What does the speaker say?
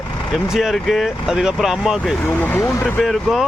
எம்ஜிஆருக்கு, அதுக்கப்புறம் அம்மாவுக்கு, இவங்க 3 பேருக்கும்.